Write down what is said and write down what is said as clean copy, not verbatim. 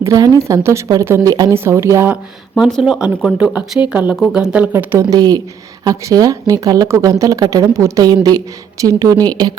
Granny సంతోషపడుతుంది అని శౌర్య మనసులో అనుకుంటూ అక్షయ్ కళ్ళకు గంతలు కడుతుంది. అక్షయ, నీ కళ్ళకు గంతలు కట్టడం పూర్తయింది. చింటూని.